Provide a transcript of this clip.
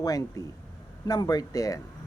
20, number 10.